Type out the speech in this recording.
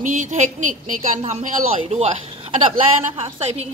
มีเทคนิคในการทำให้อร่อยด้วย อันดับแรกนะคะ ใส่พริก